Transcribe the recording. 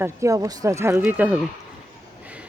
কি অবস্থা, ঝাড়ু দিতে হবে।